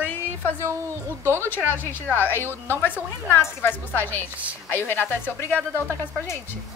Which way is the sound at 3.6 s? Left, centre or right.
Left.